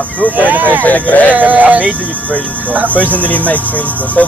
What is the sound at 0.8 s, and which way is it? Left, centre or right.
Cricket, left.